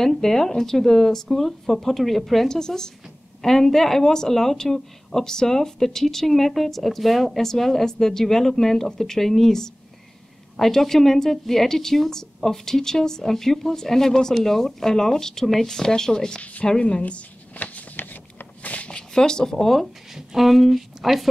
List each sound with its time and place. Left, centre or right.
0.0 s speech: centre
17.1 s shuffling cards: left
18.9 s a woman's voice: centre